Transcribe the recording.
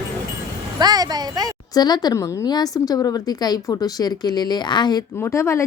Bye bye bye. चला तर मग मी आज तुमच्याबरोबर ती काही फोटो शेअर केलेले आहेत मोठ्या बालाजी.